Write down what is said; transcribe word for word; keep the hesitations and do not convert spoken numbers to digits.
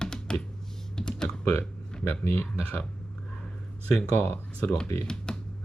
ปิดแล้วก็เปิดแบบนี้นะครับ ซึ่งก็สะดวกดี